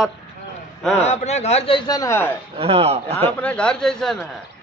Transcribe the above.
हाँ। अपने घर जैसन है। हाँ। यहाँ अपने घर जैसन है।